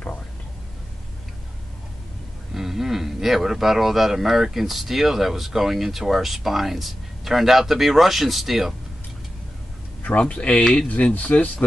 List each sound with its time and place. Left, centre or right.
2.5 s speech: centre
10.1 s speech: left